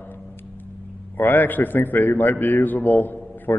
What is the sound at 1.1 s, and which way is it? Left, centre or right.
Speech, left.